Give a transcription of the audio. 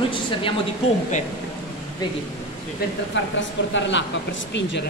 Noi ci serviamo di pompe, vedi, per far trasportare l'acqua, per spingere.